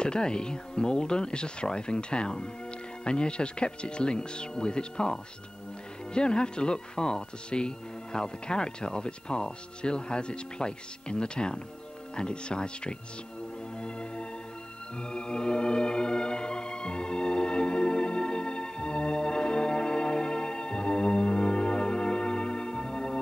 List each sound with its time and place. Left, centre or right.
0.0 s speech: left
13.7 s music: left
15.0 s organ: left